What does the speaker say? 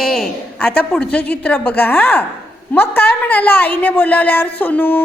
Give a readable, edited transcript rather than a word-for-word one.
आता पुढचं चित्र बघा हा. मग काय म्हणाला आईने बोलावल्यावर सोनू?